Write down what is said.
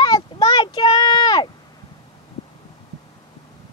It's my turn.